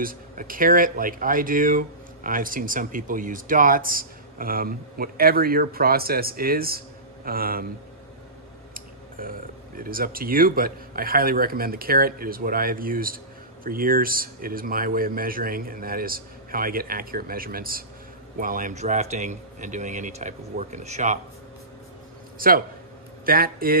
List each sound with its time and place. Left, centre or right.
0.0 s speech: right
9.2 s speech: right
22.4 s speech: right